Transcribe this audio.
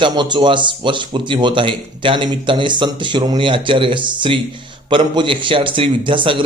महोत्सवास वर्षपूर्ती होत आहे. त्यानिमित्ताने संत शिरोमणी आचार्य श्री परमपूज्य 108 श्री विद्यासागर.